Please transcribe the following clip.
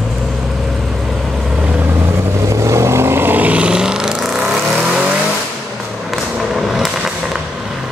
(no speech)